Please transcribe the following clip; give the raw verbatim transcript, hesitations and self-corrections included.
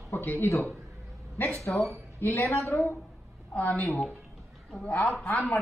Okay, ಇದು next ಇಲ್ಲೇನಾದರೂ ನೀವು on ಮಾಡಿ.